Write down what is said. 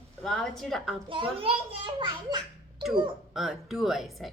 വാവച്ചിയുടെ അപ്പം 2 വയസ്സായി.